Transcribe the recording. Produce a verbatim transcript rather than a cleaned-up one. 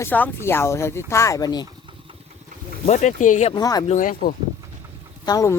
สองเที่ยวเที่ยวสุดท้ายบัดนี้ เบิดไปทีเรียบห้อยลุงเอ้ยผู้ ทั้งหลุม